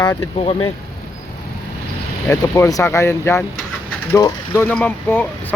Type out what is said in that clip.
Hatid po kami. Ito po ang sakayan dyan. Do naman po sa